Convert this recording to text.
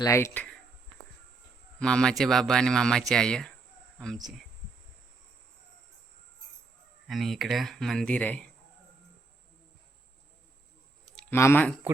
Light. मामाचे बाबा आणि मामाची आई आमची. आणि इकडं मंदिर आहे. मामा.